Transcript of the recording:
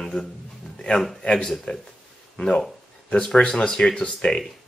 and exited. No, this person is here to stay.